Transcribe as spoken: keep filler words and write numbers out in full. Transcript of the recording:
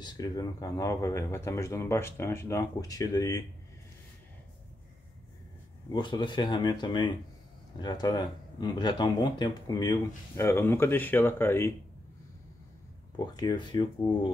Se inscrever no canal, vai vai estar me ajudando bastante, dá uma curtida aí. Gostou da ferramenta também? Já tá, já tá um bom tempo comigo. Eu nunca deixei ela cair, porque eu fico.